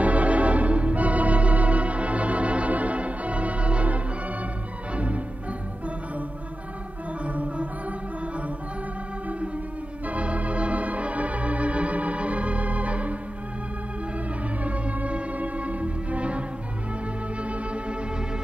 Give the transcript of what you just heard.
(no speech)